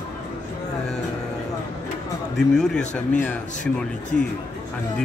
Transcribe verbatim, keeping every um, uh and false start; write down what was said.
Ε, δημιούργησα μία συνολική αντίληψη.